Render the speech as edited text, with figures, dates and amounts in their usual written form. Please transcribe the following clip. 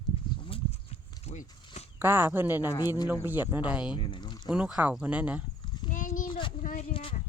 ออกมา อุ้ย กล้าเพิ่นเลยนะวินลงไปเหยียบแนวใด มึงนุเข่าเพิ่นนั่นนะ แม่นี่รถเฮาเรือ